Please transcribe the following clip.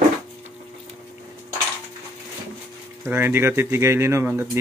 Kaya hindi ka titigay linom hanggat di.